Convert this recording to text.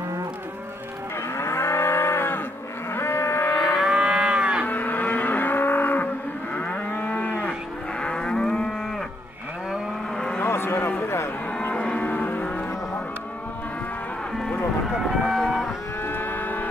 No, si van afuera. Vuelvo a marcar.